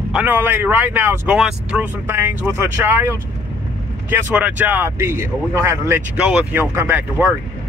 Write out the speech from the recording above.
I know a lady right now is going through some things with her child. Guess what her job did? Well, we're going to have to let you go if you don't come back to work.